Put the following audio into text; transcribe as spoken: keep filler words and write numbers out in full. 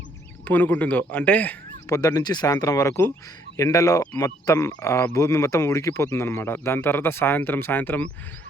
పూనుకుంటుందో, అంటే పొద్దున్న నుంచి సాయంత్రం వరకు ఎండలో మొత్తం భూమి మొత్తం ఉడికిపోతుంది అనమాట. దాని తర్వాత సాయంత్రం సాయంత్రం.